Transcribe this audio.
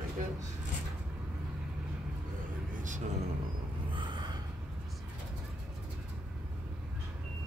I guess. Maybe so.